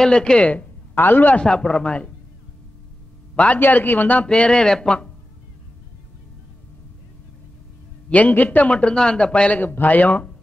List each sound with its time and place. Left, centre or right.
0.0 s speech: centre
0.9 s a man's voice: left
1.3 s speech: centre
3.5 s a man's voice: left
4.3 s speech: centre
8.1 s speech: left
9.6 s a man's voice: left